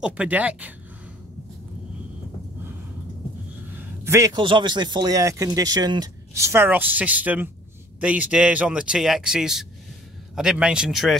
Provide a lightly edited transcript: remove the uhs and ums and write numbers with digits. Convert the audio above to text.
Upper deck. Vehicle's obviously fully air conditioned. Spheros system these days on the TXs. I did mention Trey